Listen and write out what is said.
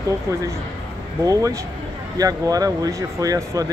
Coisas boas e agora hoje foi a sua.